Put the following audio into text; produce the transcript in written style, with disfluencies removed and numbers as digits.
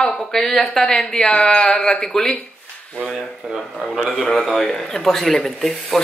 Porque ellos ya están en día raticulí. Bueno, ya, pero a algunos les durará todavía, ¿eh? Posiblemente.